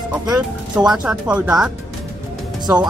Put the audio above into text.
Okay? So watch out for that. So